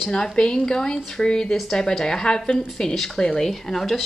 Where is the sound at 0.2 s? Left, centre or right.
Centre.